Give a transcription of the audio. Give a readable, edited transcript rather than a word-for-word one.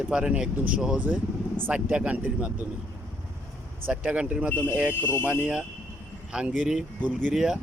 পারেন একদম সহজে চারটা কান্ট্রির মাধ্যমে। চারটা কান্ট্রির মাধ্যমে, এক রোমানিয়া, হাঙ্গেরি, বুলগেরিয়া,